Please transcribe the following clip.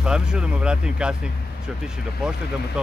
Stvarno ću da mu vratim kasnije, ću otići do pošte da mu to.